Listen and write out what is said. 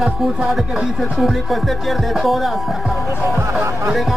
Sabe que dice el público, este pierde todas. Miren.